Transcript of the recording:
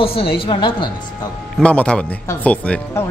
するのが一番楽なんですよ、多分。まあまあ多分ね。そうですね。多分。